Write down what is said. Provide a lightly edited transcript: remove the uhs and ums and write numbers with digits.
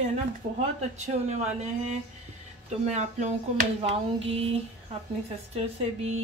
है ना, बहुत अच्छे होने वाले हैं। तो मैं आप लोगों को मिलवाऊंगी अपनी सिस्टर से भी।